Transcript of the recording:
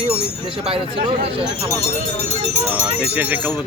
উনি দেশে বাইরে ছিল, দেশে এসে খামার করেছে। দেশে এসে কবুতর।